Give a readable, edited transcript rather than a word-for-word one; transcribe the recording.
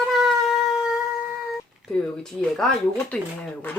그리고 여기 뒤에가 요것도 있네요. 요거.